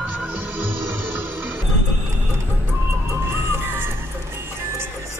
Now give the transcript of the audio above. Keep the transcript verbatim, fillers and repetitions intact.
(no speech)